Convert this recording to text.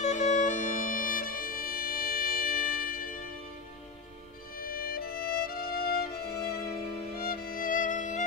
(no speech)